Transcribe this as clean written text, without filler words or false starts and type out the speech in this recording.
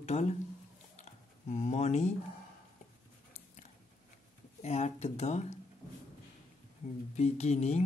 Total money at the beginning.